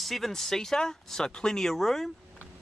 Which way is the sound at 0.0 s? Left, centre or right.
Centre.